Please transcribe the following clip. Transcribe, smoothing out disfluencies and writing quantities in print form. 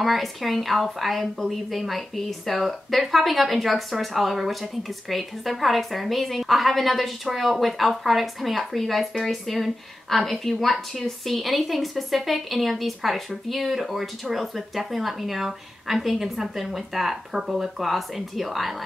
Walmart is carrying e.l.f. I believe they might be. So they're popping up in drugstores all over, which I think is great because their products are amazing. I'll have another tutorial with e.l.f. products coming up for you guys very soon. If you want to see anything specific, any of these products reviewed or tutorials with, definitely let me know. I'm thinking something with that purple lip gloss and teal eyeliner.